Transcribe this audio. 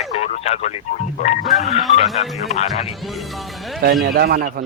গৰু ছাগলী পুহিব, তথাপিও ভাড়া নিদিয়ে। Te indi da mane.